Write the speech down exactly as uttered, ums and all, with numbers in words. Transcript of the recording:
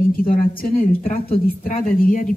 L'intitolazione del tratto di strada di via.